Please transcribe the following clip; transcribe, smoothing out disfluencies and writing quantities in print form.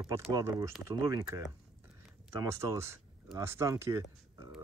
Подкладываю что-то новенькое. Там осталось останки.